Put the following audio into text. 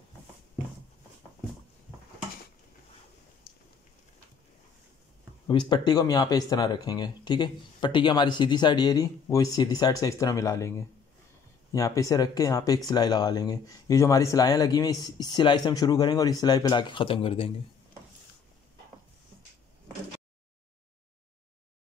अब इस पट्टी को हम यहाँ पे इस तरह रखेंगे, ठीक है। पट्टी की हमारी सीधी साइड ये रही, वो इस सीधी साइड से इस तरह मिला लेंगे। यहाँ पे इसे रख के यहाँ पे एक सिलाई लगा लेंगे। ये जो हमारी सिलाइयाँ लगी हुई हैं, इस सिलाई से हम शुरू करेंगे और इस सिलाई पे ला के ख़त्म कर देंगे।